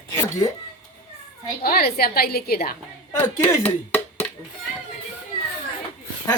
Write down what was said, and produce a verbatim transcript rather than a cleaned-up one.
কি? আরে চেতাইলে কেডা? কি হয়েছে?